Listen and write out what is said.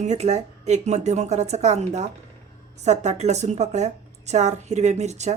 घेतला आहे एक मध्यम आकाराचा कांदा, 7-8 लसूण पाकळ्या, 4 हिरव्या मिरच्या.